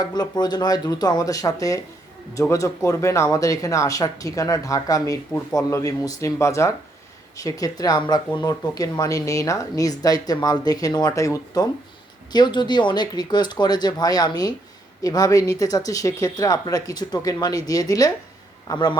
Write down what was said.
প্রয়োজন হয় দ্রুত আমাদের সাথে যোগাযোগ করবেন। আমাদের এখানে আসার ঠিকানা ঢাকা মিরপুর পল্লবী মুসলিম বাজার। সেক্ষেত্রে আমরা কোনো টোকেন মানি নেই না, নিজ দায়িত্বে মাল দেখে নেওয়াটাই উত্তম। কেউ যদি অনেক রিকোয়েস্ট করে যে ভাই আমি এভাবেই নিতে চাচ্ছি, সেক্ষেত্রে আপনারা কিছু টোকেন মানি দিয়ে দিলে আমরা।